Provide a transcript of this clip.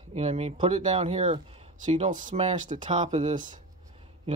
You know what I mean? Put it down here so you don't smash the top of this.